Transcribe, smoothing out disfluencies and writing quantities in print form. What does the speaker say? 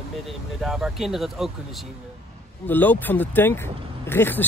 Midden in Breda, waar kinderen het ook kunnen zien. Om de loop van de tank richten.